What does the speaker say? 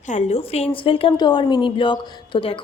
Hello friends, welcome to our mini blog. তো দেখো।